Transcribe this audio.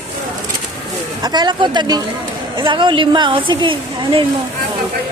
Akala ko lima. O sige, anin mo.